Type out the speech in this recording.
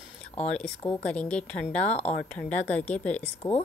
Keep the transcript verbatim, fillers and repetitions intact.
और इसको करेंगे ठंडा, और ठंडा करके फिर इसको।